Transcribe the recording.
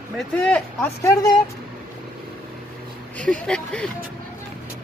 Mete askerde.